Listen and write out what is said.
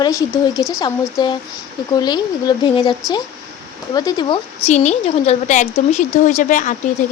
সিদ্ধ হয়ে গেছে, চামচ দিয়ে করলেই এগুলো ভেঙে যাচ্ছে। এবার দিয়ে দেবো চিনি। যখন জলপাইটা একদমই সিদ্ধ হয়ে যাবে, আটি থেকে।